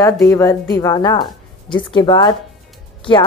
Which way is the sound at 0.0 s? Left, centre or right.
Centre.